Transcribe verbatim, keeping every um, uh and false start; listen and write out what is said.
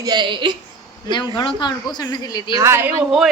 જાય. ને હું ઘણો ખાવાનું પોષણ નથી લેતી. હા, એવું હોય.